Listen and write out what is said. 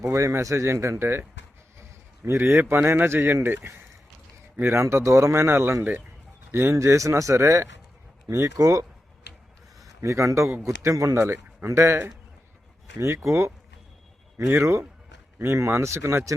చెప్పబోయే మెసేజ్ ఏంటంటే, మీరు ఏ పనైనా చెయ్యండి, మీరు ఎంత దూరమైనా వెళ్ళండి, ఏం చేసినా సరే మీకంటూ ఒక గుర్తింపు ఉండాలి. అంటే మీరు మీ మనసుకు నచ్చిన.